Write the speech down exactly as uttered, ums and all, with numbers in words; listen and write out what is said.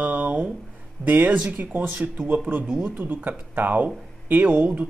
Desde que constitua produto do capital e ou do